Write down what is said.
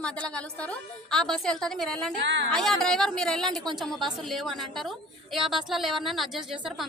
మధ్యలో కలుస్తారు. ఆ బస్సు వెళ్తుంది, మీరు వెళ్ళండి. అయ్యా డ్రైవర్ మీరు వెళ్ళండి, కొంచెం బస్సులు లేవు అని అంటారు. ఇక ఆ బస్సులలో ఎవరినైనా అడ్జస్ట్ చేస్తారు.